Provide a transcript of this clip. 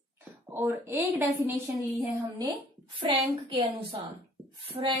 और एक डेफिनेशन ली है हमने फ्रैंक के अनुसार। फ्रैंक।